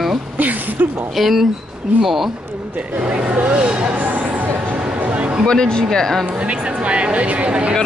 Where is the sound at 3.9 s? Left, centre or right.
Right.